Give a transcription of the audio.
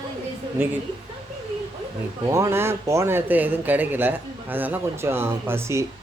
இன்றைக்கி போன இடத்துல எதுவும் கிடைக்கல. அதனால கொஞ்சம் பசி.